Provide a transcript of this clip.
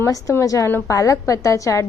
મસ્ત મજાનું પાલક પત્તા ચાટ.